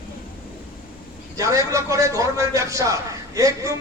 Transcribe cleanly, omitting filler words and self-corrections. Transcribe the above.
যারা এগুলো করে ধর্মের ব্যবসা একদম।